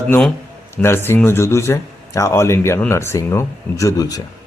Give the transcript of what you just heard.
નું નર્સિંગનું જુદું છે, આ ઓલ ઇન્ડિયાનું નર્સિંગનું જુદું છે.